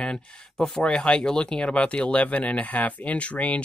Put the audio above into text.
But for a height, you're looking at about the 11.5 inch range.